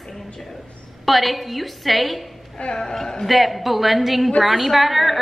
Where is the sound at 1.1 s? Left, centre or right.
Centre.